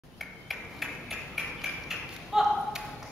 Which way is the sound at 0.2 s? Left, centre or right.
Centre.